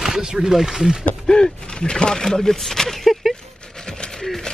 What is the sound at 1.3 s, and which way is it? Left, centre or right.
Speech, left.